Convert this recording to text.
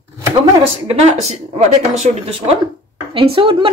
Gamay ras gana si, wa di ka masud dito sa kuan. Ay sud man.